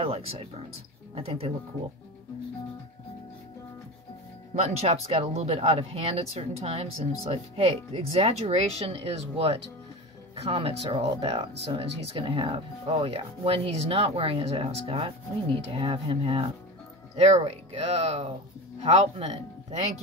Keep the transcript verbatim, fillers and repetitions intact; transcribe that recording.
I like sideburns. I think they look cool. Mutton Chops got a little bit out of hand at certain times, and it's like, hey, exaggeration is what comics are all about. So he's gonna have, oh yeah, when he's not wearing his ascot, we need to have him have, there we go, Hauptmann, thank you.